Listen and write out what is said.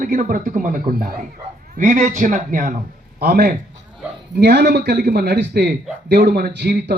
కలిగిన బ్రతుకు మనకుండాలి. వివేచన జ్ఞానం. ఆమేన్. జ్ఞానము కలిగి మనం నడిస్తే దేవుడు మన జీవితాలు.